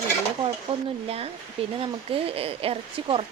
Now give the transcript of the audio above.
വലിയ കുഴപ്പമൊന്നുമില്ല. പിന്നെ നമുക്ക് ഇറച്ചി കുറച്ച്.